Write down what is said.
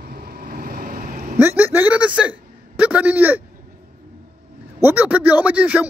Ne yere ne se pipa ni nie. Obi ɔpɛ bia ɔmagye nhwɛm.